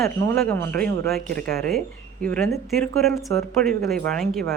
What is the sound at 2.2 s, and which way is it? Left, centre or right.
Speech, centre.